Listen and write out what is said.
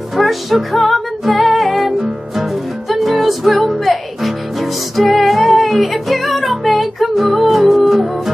First she'll come and then the news will make you stay if you don't make a move.